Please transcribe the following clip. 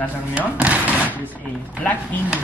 Jajangmyeon, which is a black bean